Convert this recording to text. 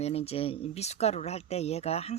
얘는 이제 미숫가루를 할 때 얘가.